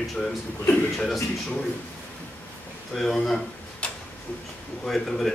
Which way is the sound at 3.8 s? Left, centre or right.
Left.